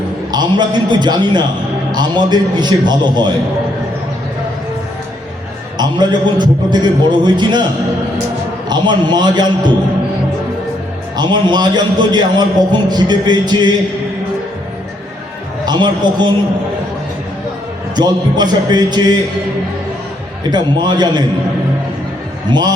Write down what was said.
আমরা কিন্তু জানি না আমাদের কিসে ভালো হয়। আমরা যখন ছোট থেকে বড় হয়েছি না, আমার মা জানতো, আমার মা জানতো যে আমার কখন খিদে পেয়েছে, আমার কখন জল পিপাসা পেয়েছে, এটা মা জানেন। মা।